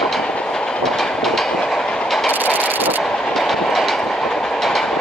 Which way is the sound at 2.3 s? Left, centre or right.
Right.